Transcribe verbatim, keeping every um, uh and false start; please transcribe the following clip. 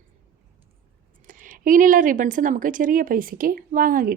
ഇങ്ങനെയുള്ള റിബൺസ് നമുക്ക് ചെറിയ പൈസയ്ക്ക് വാങ്ങാൻ കിട്ടും.